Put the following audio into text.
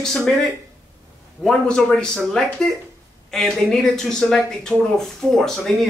Submitted, one was already selected, and they needed to select a total of 4. So they needed